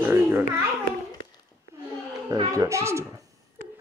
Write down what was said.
Very good. Very good. She's doing.